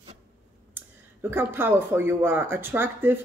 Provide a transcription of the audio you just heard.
Look how powerful you are. Attractive,